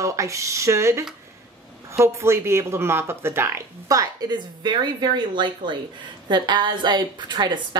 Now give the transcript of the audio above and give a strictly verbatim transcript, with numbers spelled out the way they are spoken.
I should hopefully be able to mop up the dye. But it is very, very likely that as I try to